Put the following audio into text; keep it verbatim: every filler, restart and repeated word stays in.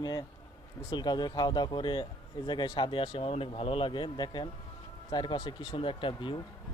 গোসল কাজে খাওয়া দাওয়া করে এই জায়গায় স্বাদে আসে, আমার অনেক ভালো লাগে। দেখেন চারিপাশে কি সুন্দর একটা ভিউ।